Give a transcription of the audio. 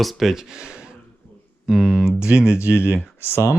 Спить 2 неділі сам.